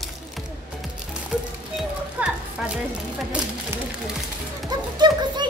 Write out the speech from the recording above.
Бутылка. Подожди, подожди, подожди. Там бутылка.